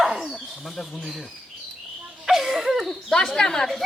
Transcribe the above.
আমাদের গুনি রে। 10টা আমার।